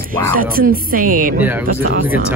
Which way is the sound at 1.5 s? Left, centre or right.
Centre.